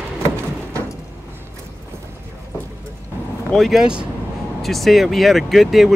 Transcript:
Well, you guys, to say that we had a good day would